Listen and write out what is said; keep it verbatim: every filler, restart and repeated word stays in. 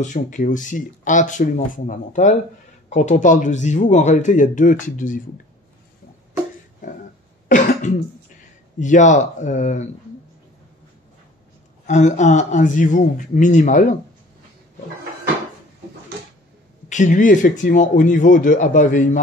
Notion qui est aussi absolument fondamentale. Quand on parle de zivoug, en réalité, il y a deux types de zivoug. Il y a euh, un, un, un zivoug minimal, qui lui, effectivement, au niveau de Abba Veima,